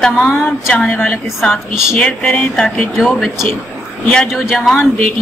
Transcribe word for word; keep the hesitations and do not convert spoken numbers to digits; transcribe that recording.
तमाम चाहने वालों के साथ भी शेयर करें, ताकि जो बच्चे या जो जवान बेटी।